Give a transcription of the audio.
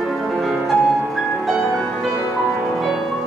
(no speech)